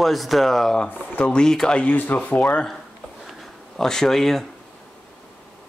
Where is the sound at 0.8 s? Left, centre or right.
Left.